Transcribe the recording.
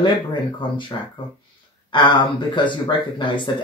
Libran contract, because you recognize that.